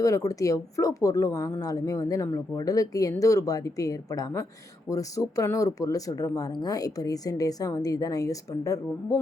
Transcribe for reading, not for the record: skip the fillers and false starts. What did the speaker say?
விலை கொடுத்து எவ்வளோ பொருள் வாங்கினாலுமே வந்து நம்மளுக்கு உடலுக்கு எந்த ஒரு பாதிப்பும் ஏற்படாமல் ஒரு சூப்பரான ஒரு பொருளை சொல்கிறேன் பாருங்க. இப்போ ரீசெண்ட் டேஸாக வந்து இதை நான் யூஸ் பண்ணுறேன். ரொம்ப.